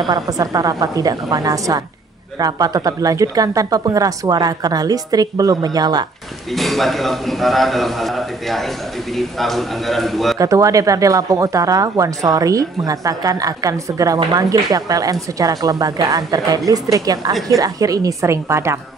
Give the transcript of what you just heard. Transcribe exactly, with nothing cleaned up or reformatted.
Para peserta rapat tidak kepanasan. Rapat tetap dilanjutkan tanpa pengeras suara karena listrik belum menyala. P J Bupati Lampung Utara dalam hal P P H S A P B D tahun anggaran dua. Ketua D P R D Lampung Utara, Wansori, mengatakan akan segera memanggil pihak P L N secara kelembagaan terkait listrik yang akhir-akhir ini sering padam.